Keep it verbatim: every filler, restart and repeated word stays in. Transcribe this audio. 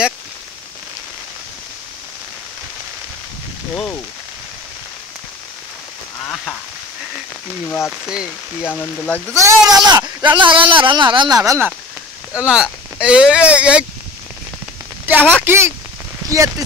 ও আহা, কি মাছে, কি আনন্দ লাগতেছে। রানা রানা রানা রানা রানা রানা রানা, এ কি কি।